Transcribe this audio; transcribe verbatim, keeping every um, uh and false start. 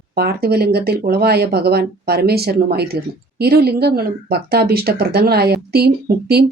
പാർത്ഥിവലിംഗത്തിൽ ഉളവായ ഭഗവാൻ പരമേശ്വരനുമായി തീർന്നു. ഇരു ലിംഗങ്ങളും ഭക്താഭീഷ്ടപ്രദങ്ങളായ മുക്തിയും മുക്തിയും.